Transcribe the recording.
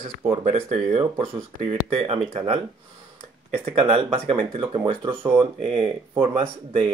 Gracias por ver este video, por suscribirte a mi canal. Este canal básicamente lo que muestro son formas de